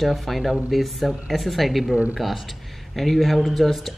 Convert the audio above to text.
find out this SSID broadcast, and you have to just